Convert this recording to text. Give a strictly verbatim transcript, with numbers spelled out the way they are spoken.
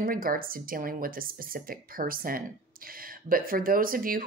In regards to dealing with a specific person. But for those of you